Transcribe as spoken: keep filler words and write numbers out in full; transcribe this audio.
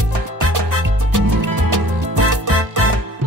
(no speech)